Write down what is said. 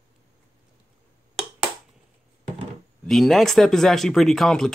The next step is actually pretty complicated.